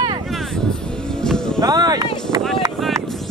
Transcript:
Nice!